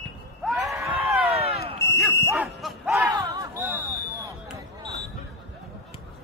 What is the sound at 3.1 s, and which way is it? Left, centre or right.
Smoke detector, centre.